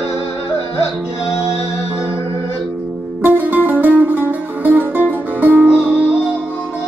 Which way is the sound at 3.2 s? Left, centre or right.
Right.